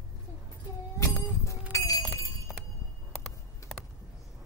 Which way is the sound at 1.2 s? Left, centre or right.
Left.